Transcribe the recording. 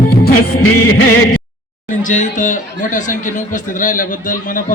हस्ती है. यांच्या इथं मोठ्या संख्येने उपस्थित राहिल्याबद्दल मनापासून.